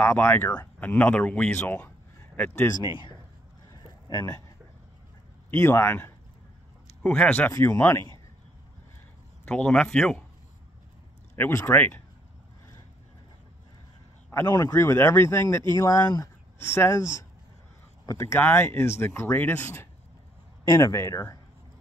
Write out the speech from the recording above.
Bob Iger, another weasel at Disney. And Elon, who has FU money, told him FU. It was great. I don't agree with everything that Elon says, but the guy is the greatest innovator.